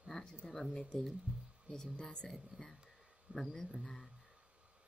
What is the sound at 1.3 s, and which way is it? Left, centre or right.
Speech, right.